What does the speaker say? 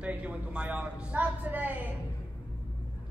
Take you into my arms. Not today.